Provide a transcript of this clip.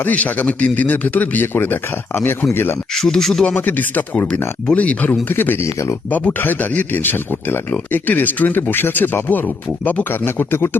পারিস আগামী 3 দিনের ভেতরে বিয়ে করে দেখা। আমি এখন গেলাম, শুধু শুধু আমাকে ডিস্টার্ব করবি না বলে ইভা রুম থেকে বেরিয়ে গেল। বাবু ঠায় দাঁড়িয়ে টেনশন করতে লাগলো। একটি রেস্টুরেন্টে বসে আছে বাবু আর অপু। বাবু কান্না করতে করতে।